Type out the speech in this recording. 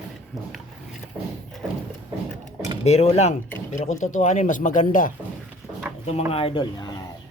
Biro lang. Pero kung totohanin, mas maganda. Ito mga idol. Yan.